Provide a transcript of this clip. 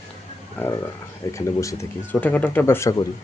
আর এখানে বসে থাকি, ছোটোখাটো একটা ব্যবসা করি।